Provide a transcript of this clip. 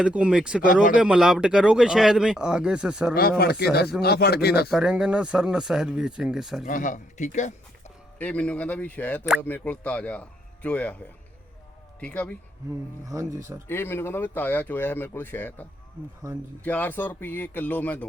को मिक्स करोगे, मिलावट करोगे शहद में? आगे से सर ना ਆ ਫੜ ਕੇ ਦੱਸ, शहद में ਆ ਫੜ ਕੇ ਦੱਸ। न करेंगे ना सर, न शहद बेचेंगे सर जी। ਹਾਂ, ਠੀਕ ਹੈ। ਇਹ ਮੈਨੂੰ ਕਹਿੰਦਾ ਵੀ ਸ਼ਹਿਦ ਮੇਰੇ ਕੋਲ ਤਾਜ਼ਾ ਚੋਇਆ ਹੋਇਆ, ਠੀਕ ਆ ਵੀ? हाँ जी सर। ਇਹ ਮੈਨੂੰ ਕਹਿੰਦਾ ਵੀ ਤਾਜ਼ਾ ਚੋਇਆ ਹੈ, ਮੇਰੇ ਕੋਲ ਸ਼ਹਿਦ ਆ। हाँ जी। 400 ਰੁਪਏ ਕਿਲੋ ਮੈਂ ਦਊਂ।